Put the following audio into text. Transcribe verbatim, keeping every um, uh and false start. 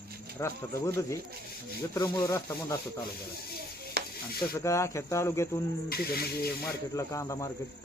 रस्ता तर बंदच आहे, जत्रेमुळं रस्ता बंद असतो तालुक्याला. आणि तसं काय अख्ख्या तालुक्यातून तिथं म्हणजे मार्केटला कांदा मार्केट.